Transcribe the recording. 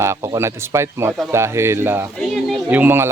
Coconut spike moth dahil yung mga